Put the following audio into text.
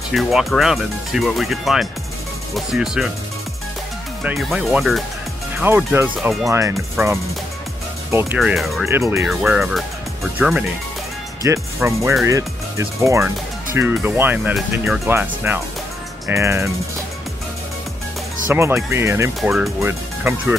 To walk around and see what we could find. We'll see you soon. Now you might wonder, how does a wine from Bulgaria or Italy or wherever, or Germany, get from where it is born to the wine that is in your glass now? And someone like me, an importer, would come to a